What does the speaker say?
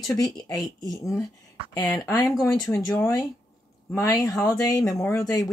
To be eaten, and I am going to enjoy my holiday, Memorial Day.